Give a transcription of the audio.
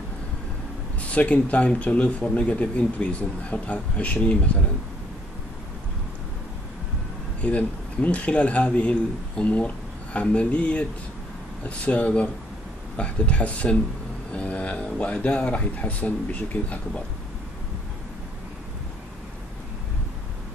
Second time to live for negative entries نحطها 20 مثلا. إذا من خلال هذه الأمور عملية ال server راح تتحسن وأداءه راح يتحسن بشكل أكبر.